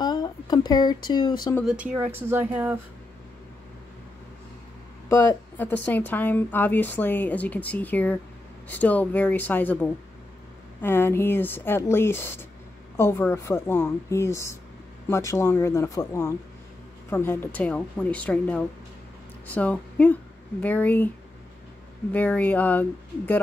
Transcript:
compared to some of the T-Rexes I have. But at the same time, obviously, as you can see here, still very sizable. And he's at least over a foot long. He's much longer than a foot long from head to tail when he's straightened out. So, yeah, very, very good.